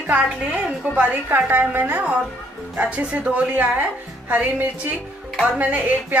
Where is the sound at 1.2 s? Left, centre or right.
Right.